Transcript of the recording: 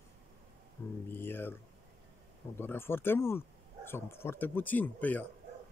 El o dorea foarte mult sau foarte puțin pe ea.